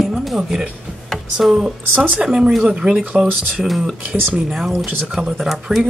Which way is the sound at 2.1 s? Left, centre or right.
Centre.